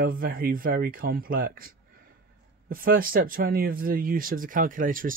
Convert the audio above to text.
Are very, very complex. The first step to any of the use of the calculator is